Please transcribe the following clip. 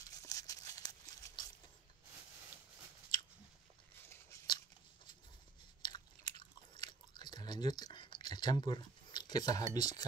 Kita lanjut es campur. Kita habiskan.